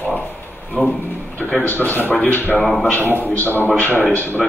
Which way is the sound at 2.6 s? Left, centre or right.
Centre.